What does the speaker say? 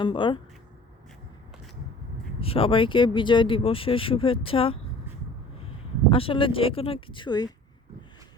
December. সবাইকে বিজয় দিবসের শুভেচ্ছা। আসলে যে কোনো কিছুই।